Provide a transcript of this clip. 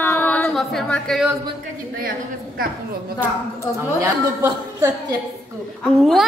Nu mă filma că eu sunt mâncătită, ia, nu vezi cu capul jos. Da, Gloria după Tătescu.